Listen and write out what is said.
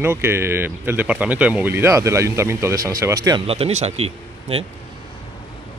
Que el Departamento de Movilidad del Ayuntamiento de San Sebastián. La tenéis aquí, ¿eh?